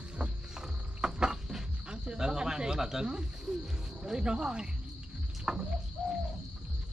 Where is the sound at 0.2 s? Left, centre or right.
Right.